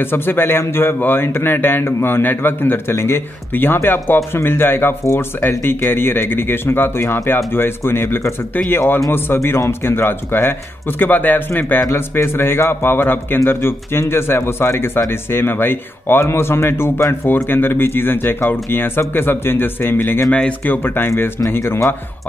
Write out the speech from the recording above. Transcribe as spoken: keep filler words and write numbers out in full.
सबसे पहले हम जो है internet and network के अंदर चलेंगे तो यहाँ पे आपको ऑप्शन मिल जाएगा force L T carrier aggregation का, तो यहाँ पे आप जो है इसको इनेबल कर सकते हो। ये ऑलमोस्ट सभी रोम्स के अंदर आ चुका है। उसके बाद ऐप्स में पैरेलल स्पेस रहेगा। पावर हब के अंदर जो चेंजेस है वो सारे के सारे सेम है भाई। ऑलमोस्ट हमने two point four के अंदर भी चीजें चेकआउट की हैं, सबके सब चेंजेस सेम मिलेंगे। मैं इसके ऊपर टाइम वेस्ट नहीं करूंगा।